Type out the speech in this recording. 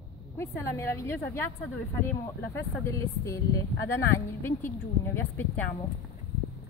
Questa è la meravigliosa piazza dove faremo la festa delle stelle ad Anagni il 20 giugno, vi aspettiamo.